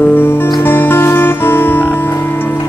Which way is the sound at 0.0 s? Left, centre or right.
Left.